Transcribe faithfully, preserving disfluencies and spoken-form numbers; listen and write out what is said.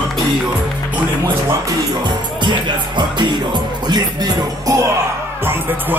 Wapiro, ule mwezi wapiro, tear gas wapiro, police biro, wang.